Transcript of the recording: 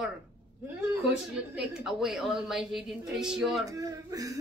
'Cause you take away all my hidden treasure.